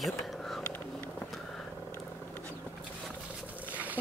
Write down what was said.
Yep.